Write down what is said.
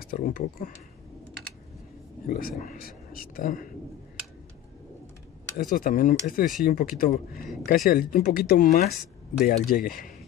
Estorba un poco. Y lo hacemos. Ahí está. Estos también, este sí un poquito, casi un poquito más de al llegue.